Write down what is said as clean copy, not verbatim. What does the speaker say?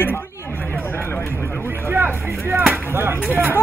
Сейчас, сейчас!